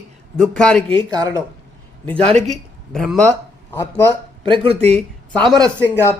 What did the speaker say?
దుఃఖానికి కారణం. నిజానికి బ్రహ్మ, ఆత్మ, ప్రకృతి సామరస్యంగా.